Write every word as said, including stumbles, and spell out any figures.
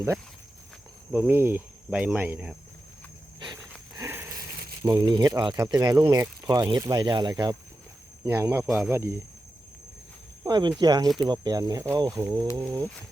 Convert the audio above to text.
เบิด บ่มีใบใหม่นะครับ หมองนี้เฮ็ดออกครับแต่แม่ลุงแม็กพอเฮ็ดไว้แล้วล่ะครับ ย่างมาพอพอดี ว่าเป็นเจียเฮ็ดจะบ่แปลนไหมโอ้โห